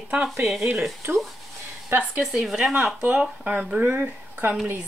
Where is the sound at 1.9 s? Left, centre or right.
Right.